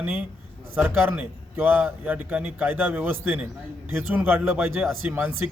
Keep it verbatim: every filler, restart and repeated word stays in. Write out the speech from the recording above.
आणि सरकारने किंवा या ठिकाणी कायदा व्यवस्थेने ठेचून काढलं पाहिजे अशी मानसिक.